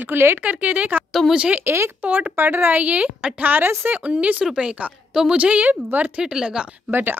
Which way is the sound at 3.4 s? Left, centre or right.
Right.